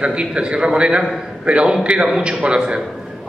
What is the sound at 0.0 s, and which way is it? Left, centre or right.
A man's voice, right.